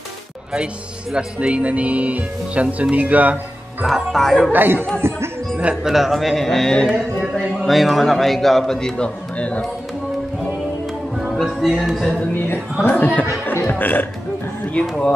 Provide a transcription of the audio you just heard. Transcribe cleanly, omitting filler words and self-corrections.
Guys, last day na ni Sean Zuniga. Lahat tayo, guys. Lahat pala kami. And may mga nakahiga pa dito. Ayan o. Last day na ni Sean Zuniga. Sige po.